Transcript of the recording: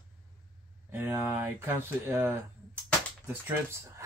And it comes with the strips.